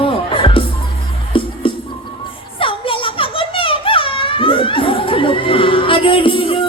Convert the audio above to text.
สมเลยล่ะค่ะคุณแม่ค่ะ ลูกขา อะดูดูดู